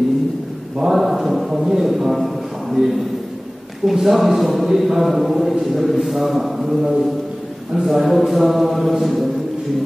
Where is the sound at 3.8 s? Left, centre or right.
Centre.